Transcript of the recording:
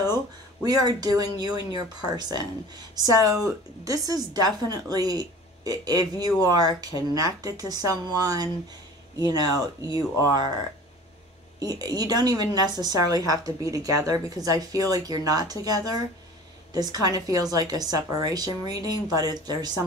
We are doing you and your person. So this is definitely, if you are connected to someone, you know, you don't even necessarily have to be together, because I feel like you're not together. This kind of feels like a separation reading, but if there's